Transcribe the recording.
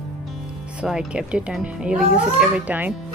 So I kept it and I reuse it every time.